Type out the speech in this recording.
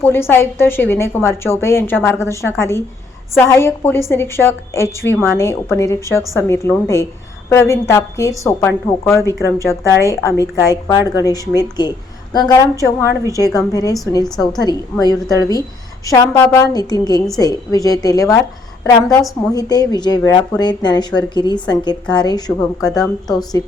Police आयुक्त श्री विनयकुमार चौबे यांच्या मार्गदर्शनाखाली सहाय्यक पोलीस निरीक्षक HV Mane, उपनिरीक्षक समीर लोंढे, प्रवीण तापकीर, सोपान ठोकळ, विक्रम जगदाळे, अमित गायकवाड, गणेश मेदगे, गंगाराम चव्हाण, विजय गंभीरे, सुनील चौधरी, मयूर दळवी, श्यामबाबा, नितीन गेंगजे, विजय तेलेवार, रामदास मोहिते, विजय वेळापुरे, ज्ञानेश्वर गिरी, संकेत घारे, शुभम कदम, तौसिफ.